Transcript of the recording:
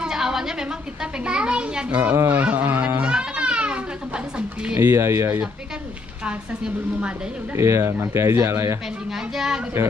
Awalnya memang kita pengennya belinya di sini. Kan di Jakarta kan kita ngontrak tempatnya sempit. Iya. Tapi kan aksesnya belum memadai, ya udah. Iya, nanti aja lah ya. Pending aja gitu.